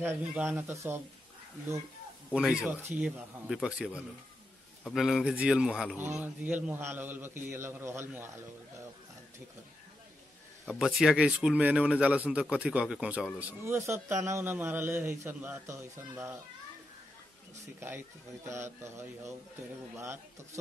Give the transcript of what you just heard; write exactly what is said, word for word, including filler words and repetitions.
आदमी बा ना तो सब लोग ओनै से बा। विपक्षीय बा। हाँ। विपक्षी बा लोग। अपने लोगन के जियल मुहाल हो। हाँ, रियल मुहाल हो गल बा कि ये लग रहल मुहाल हो गल बा, अब ठीक है। अब बचिया के स्कूल में एने ओने जाला सन त कथी कह के पहुंचावला सन? उहे सब ताना उना मारले, ऐसन बा तो ऐसन बा, शिकायत होता तो है हो तेरे को बात तो।